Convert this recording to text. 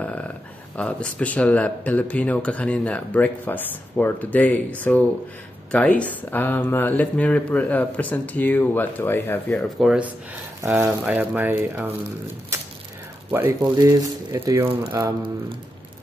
Special Filipino kakanin breakfast for today. So guys, let me present to you what do I have here. Of course, I have my what do you call this? Ito yung